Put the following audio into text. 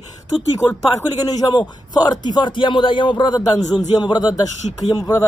Tutti i colpari, quelli che noi diciamo forti, forti, abbiamo provato a Danzonzi, abbiamo provato a Da Chic, abbiamo provato.